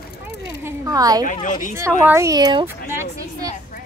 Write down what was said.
Hi. Hi. I know these How are you?